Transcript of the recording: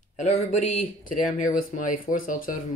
Hello everybody, today I'm here with my fourth Ultra.